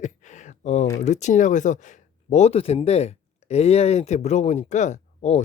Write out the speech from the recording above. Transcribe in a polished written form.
루틴이라고 해서 먹어도 된대. AI한테 물어보니까.